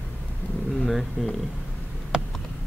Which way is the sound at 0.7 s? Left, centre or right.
Centre.